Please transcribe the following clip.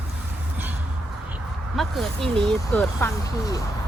มาเกิดอีหลีเกิดฟังพี่